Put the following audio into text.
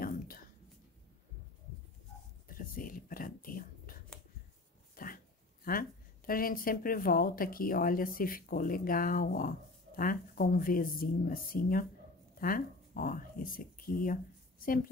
Trazer ele pra dentro, tá? Tá? Então, a gente sempre volta aqui, olha se ficou legal, ó, tá? Ficou um Vzinho assim, ó, tá? Ó, esse aqui, ó, sempre.